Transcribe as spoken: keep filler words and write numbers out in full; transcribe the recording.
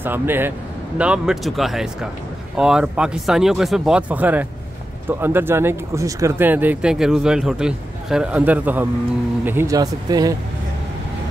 सामने है, नाम मिट चुका है इसका और पाकिस्तानियों को इसमें बहुत फ़ख्र है। तो अंदर जाने की कोशिश करते हैं, देखते हैं कि रूजवेल्ट होटल, खैर अंदर तो हम नहीं जा सकते हैं।